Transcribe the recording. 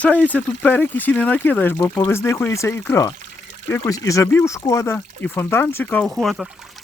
Тут перекисі не накидаєш, бо повиздихується ікра. Якось і жабів шкода, і фонтанчика охота.